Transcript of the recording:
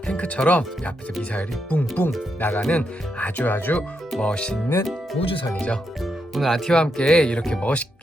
탱크처럼 이 앞에서 미사일이 뿡뿡 나가는 아주 아주 멋있는 우주선이죠. 오늘 아티와 함께 이렇게 멋있게.